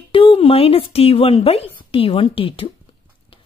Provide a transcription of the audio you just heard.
T2 minus T1 by T1 T2.